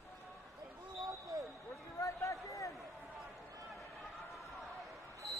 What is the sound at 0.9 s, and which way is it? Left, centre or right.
Basketball bounce, right.